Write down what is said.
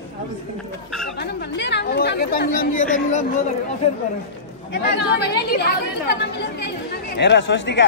हेर Swastika.